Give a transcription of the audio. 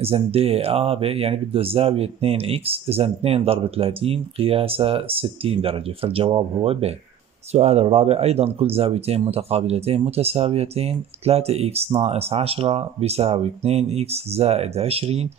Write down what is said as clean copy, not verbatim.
إذا DAB يعني بده الزاوية 2x، إذا 2 ضرب 30 قياسها 60 درجة، فالجواب هو B. السؤال الرابع أيضا كل زاويتين متقابلتين متساويتين، 3x ناقص 10 بيساوي 2x زائد 20.